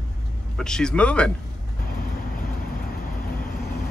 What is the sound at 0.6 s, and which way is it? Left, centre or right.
Speech, centre.